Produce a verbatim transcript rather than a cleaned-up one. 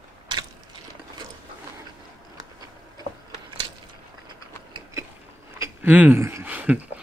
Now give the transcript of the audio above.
嗯。